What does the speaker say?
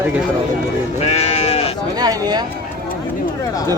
అయితే రావడం జరిగింది.